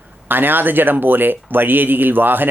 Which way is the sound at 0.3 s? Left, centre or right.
Right.